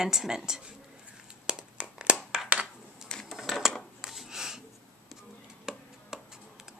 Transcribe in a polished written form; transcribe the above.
Sentiment.